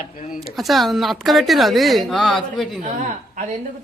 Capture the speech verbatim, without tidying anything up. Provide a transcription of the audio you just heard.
అచ్చా, అతక పెట్టిర్రు అది. అతుకు పెట్టింది. అది ఎందుకు?